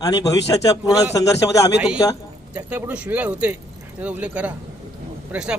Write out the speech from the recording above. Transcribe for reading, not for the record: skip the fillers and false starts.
आणि भविष्याच्या पूर्ण संघर्षामध्ये आम्ही तुमच्या जगतापकडून शिवीगाळ होते त्याचा उल्लेख करा. प्रश्न.